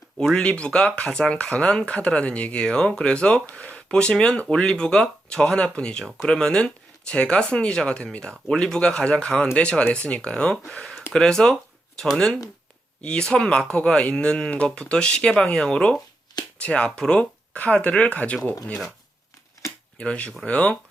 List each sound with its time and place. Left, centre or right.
0.3 s speech: centre
20.0 s speech: left